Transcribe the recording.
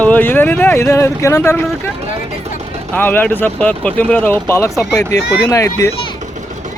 ಇದೇನಿದೆ? ಇದಕ್ಕೆ ಏನಂತಾರಲ್ಲ ಇದಕ್ಕೆ? ಹಾಂ, ಉಳ್ಳಾಗಡ್ಡಿ ಸೊಪ್ಪು, ಕೊತ್ತಂಬರಿ ಅದಾವು, ಪಾಲಕ್ ಸೊಪ್ಪು ಐತಿ, ಪುದೀನ ಐತಿ.